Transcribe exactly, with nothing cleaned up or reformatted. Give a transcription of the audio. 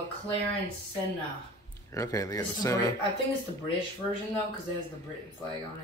McLaren Senna. Okay, they got the Senna. Brit- I think it's the British version though, because it has the Britain flag on it.